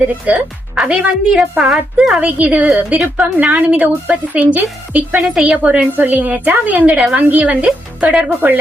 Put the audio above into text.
இருக்கு. அவை வந்து இதை பார்த்து அவைக்கு இது விருப்பம், நானும் இதை உற்பத்தி செஞ்சு விற்பனை செய்ய போறேன்னு சொல்லி நினைச்சா அவை எங்கட வங்கியை வந்து தொடர்பு கொள்ள.